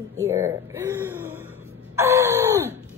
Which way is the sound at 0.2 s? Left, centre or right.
Centre.